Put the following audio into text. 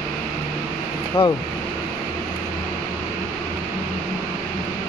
Ho.